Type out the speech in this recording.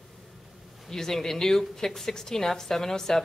Using the new PIC16F707